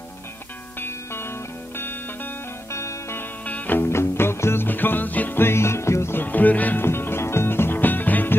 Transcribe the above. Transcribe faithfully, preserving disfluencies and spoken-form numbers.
Well, just because you think you're so pretty.